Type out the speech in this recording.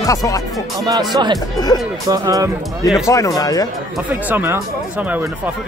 That's what I thought. I'm outside. But you're in the final now, yeah? I think somehow we're in the final.